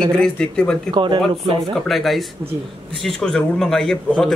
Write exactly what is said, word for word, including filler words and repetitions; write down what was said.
Grace देखते बनती, बहुत सॉफ्ट कपड़ा है गाइस जी। इस चीज को जरूर मंगाइए, बहुत।